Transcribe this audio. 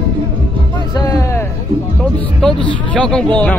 Mas todos jogam bola. Não,